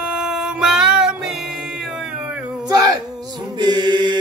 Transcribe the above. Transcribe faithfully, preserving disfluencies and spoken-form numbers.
Mami, yo, yo, yo. Zumbe.